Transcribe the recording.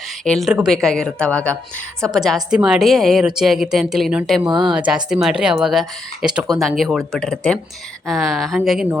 ಎಲ್ರಿಗೂ ಬೇಕಾಗಿರುತ್ತೆ. ಅವಾಗ ಸ್ವಲ್ಪ ಜಾಸ್ತಿ ಮಾಡಿ, ಏ ರುಚಿಯಾಗೈತೆ ಅಂತೇಳಿ ಇನ್ನೊಂದು ಟೈಮ್ ಜಾಸ್ತಿ ಮಾಡಿರಿ, ಅವಾಗ ಎಷ್ಟಕ್ಕೊಂದು ಹಂಗೆ ಉಳ್ದು ಬಿಟ್ಟಿರುತ್ತೆ. ಹಾಗಾಗಿ.